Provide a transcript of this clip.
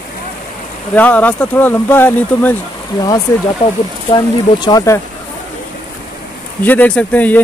रास्ता थोड़ा लंबा है, नहीं तो मैं यहाँ से जाता हूँ, टाइम भी बहुत शॉर्ट है। ये देख सकते हैं, ये।